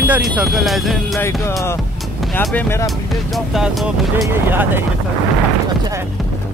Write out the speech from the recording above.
Legendary circle as in like यहाँ पे मेरा प्रीवियस जॉब था, तो मुझे ये याद है, ये सर्कल काफ़ी अच्छा है।